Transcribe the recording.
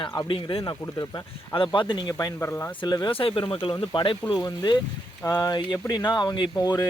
அப்படிங்கிறது நான் கொடுத்துருப்பேன். அதை பார்த்து நீங்கள் பயன்பெறலாம். சில விவசாய பெருமக்கள் வந்து படைப்புழு வந்து எப்படின்னா அவங்க இப்போ ஒரு